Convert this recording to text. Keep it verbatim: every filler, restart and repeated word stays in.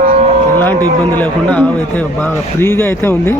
ఎలాంటి ఇబ్బంది లేకుండా ఆవు అయితే బాగా ఫ్రీగా అయితే ఉంది.